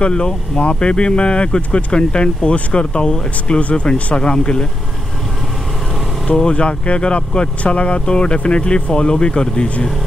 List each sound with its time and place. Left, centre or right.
0.0 s speech: left
6.2 s speech: left